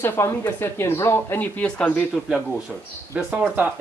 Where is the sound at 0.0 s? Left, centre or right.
Left.